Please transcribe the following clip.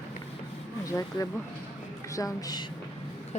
Özellikle bu güzelmiş.